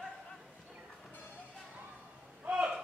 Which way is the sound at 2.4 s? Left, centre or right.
Right.